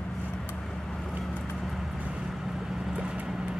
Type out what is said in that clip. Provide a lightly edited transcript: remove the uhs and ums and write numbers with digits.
(no speech)